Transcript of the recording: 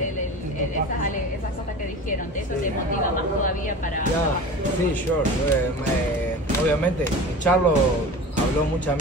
Esas cosas que dijeron, ¿eso te motiva más todavía para? Yeah, sí, sure. Obviamente, Charlo habló mucha.